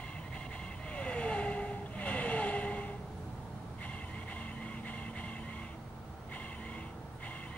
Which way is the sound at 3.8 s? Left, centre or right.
Left.